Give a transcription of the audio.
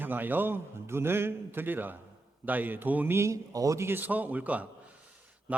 향하여 눈을 들리라. 나의 도움이 어디서 올까?